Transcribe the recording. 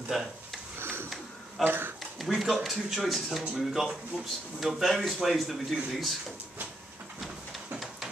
Down. We've got two choices, haven't we? We've got various ways that we do these.